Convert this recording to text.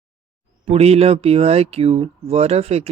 पुढील PYQ, बर्फ.